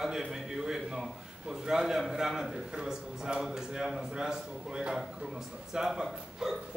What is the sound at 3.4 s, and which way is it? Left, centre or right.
Speech, centre.